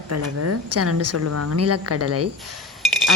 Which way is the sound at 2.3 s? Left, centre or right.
Centre.